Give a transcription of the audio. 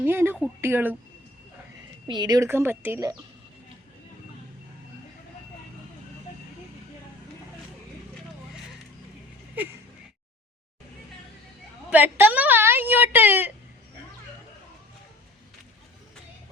ഇനി അതിന്റെ കുട്ടികളും വീഡിയോ എടുക്കാൻ പറ്റിയില്ല. പെട്ടെന്ന് വാ ഇങ്ങോട്ട്.